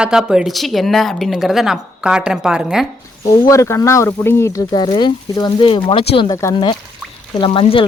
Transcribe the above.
போயிடுச்சு. என்ன அப்படின்னுங்கிறத நான் காட்டுறேன் பாருங்கள். ஒவ்வொரு கண்ணாக அவர் பிடுங்கிட்டு இருக்காரு. இது வந்து முளைச்சி வந்த கன்று. இதில் மஞ்சள்.